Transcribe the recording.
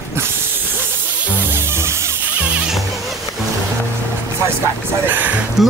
Sai, Sky, sai daí.